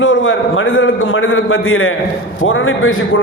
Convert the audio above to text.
இன்னொருவர் மனிதர்களுக்கு மனிதர்களுக்கு மத்தியிலே புரணி பேசிக்.